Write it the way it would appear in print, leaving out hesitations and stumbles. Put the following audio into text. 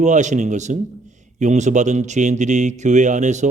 미워하시는 것은 용서받은 죄인들이 교회 안에서